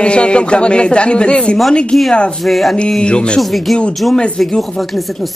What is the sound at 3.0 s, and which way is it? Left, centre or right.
Speech, left.